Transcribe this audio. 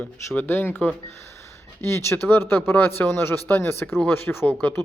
Швиденько. І четверта операція, вона ж остання, це кругла шліфовка. Тут